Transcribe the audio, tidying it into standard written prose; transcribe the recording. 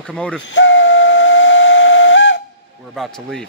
Locomotive. We're about to leave.